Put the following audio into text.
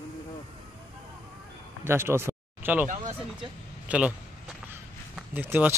Just অসম। চলো চলো, দেখতে পাচ্ছ।